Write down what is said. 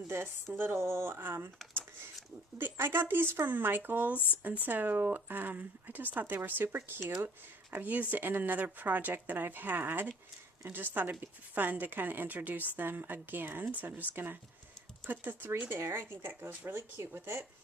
This little, I got these from Michael's, and so I just thought they were super cute. I've used it in another project that I've had, and just thought it'd be fun to kind of introduce them again. So I'm just going to put the three there. I think that goes really cute with it.